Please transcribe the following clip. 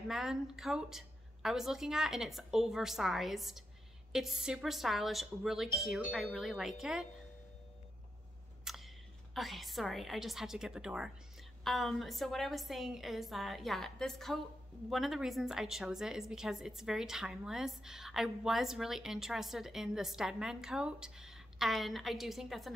Man coat I was looking at, and it's oversized. It's super stylish, really cute. I really like it. Okay, sorry, I just had to get the door. So what I was saying is that, yeah, this coat, one of the reasons I chose it is because it's very timeless. I was really interested in the Stedman coat, and I do think that's a